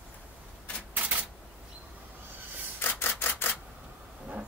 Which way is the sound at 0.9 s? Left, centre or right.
Right.